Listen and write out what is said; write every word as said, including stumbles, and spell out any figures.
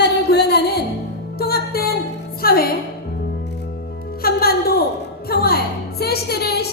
를 구현하는 통합된 사회, 한반도 평화의 새 시대를.